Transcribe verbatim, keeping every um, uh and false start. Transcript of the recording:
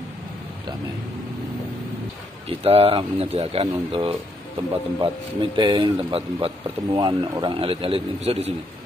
Damai. Kita menyediakan untuk tempat-tempat meeting, tempat-tempat pertemuan orang elit-elit ini besok di sini.